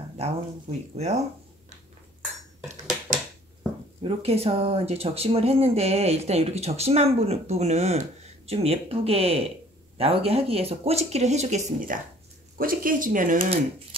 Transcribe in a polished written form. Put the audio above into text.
나오고 있고요. 이렇게 해서 이제 적심을 했는데 일단 이렇게 적심한 부분은 좀 예쁘게 나오게 하기 위해서 꼬집기를 해주겠습니다. 꼬집기 해주면은